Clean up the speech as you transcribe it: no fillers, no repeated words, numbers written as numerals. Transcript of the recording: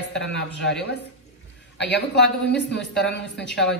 Сторона обжарилась. А я выкладываю мясной стороной сначала.